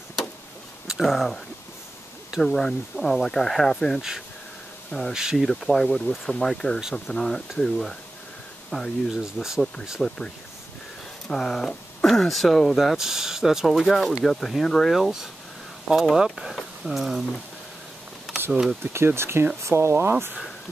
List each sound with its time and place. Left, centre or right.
0.8 s speech: centre
2.4 s speech: centre
5.1 s speech: centre
5.4 s speech: centre
6.8 s speech: centre
7.2 s speech: centre
9.1 s speech: centre
10.0 s speech: centre
12.1 s speech: centre
16.3 s a sound: centre
18.5 s speech: centre
18.9 s speech: right